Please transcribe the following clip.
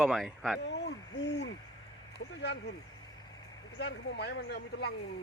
ใหม่ผัด โอ้ย บูน ผมตะยานขึ้น ผมตะยานขึ้นมาใหม่มันเนี่ยมีตะลัง